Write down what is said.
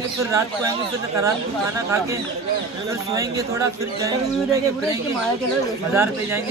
फिर रात को आएंगे, फिर रात को खाना खा के फिर सोएंगे थोड़ा, फिर जाएंगे घूमेंगे फिरेंगे, मज़ार पे जाएंगे।